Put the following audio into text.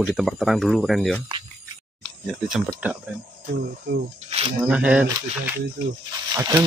Di tempat terang dulu, friend ya. Ya, di cempedak, friend. Tuh, tuh. Mana, Hen? Itu satu itu. Ada.